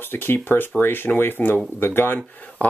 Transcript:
To keep perspiration away from the gun.